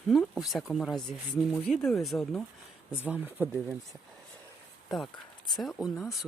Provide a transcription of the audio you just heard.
Ну, у всякому разі, зніму відео і заодно з вами подивимося. Так, це у нас.